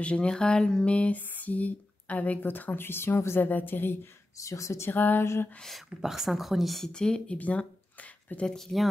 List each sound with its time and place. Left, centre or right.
0.0 s speech: left
3.3 s speech: left
4.0 s speech: left
4.9 s speech: left
5.2 s a sound: left
5.6 s a woman's voice: centre
5.9 s a woman's voice: centre
6.9 s speech: centre
7.3 s a sound: left
8.5 s speech: centre